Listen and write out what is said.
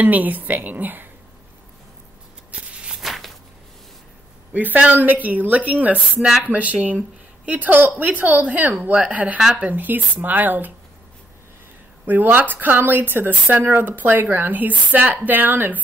Anything. We found Mickey licking the snack machine. We told him what had happened. He smiled. We walked calmly to the center of the playground. He sat down in